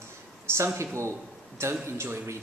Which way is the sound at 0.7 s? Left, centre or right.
Right.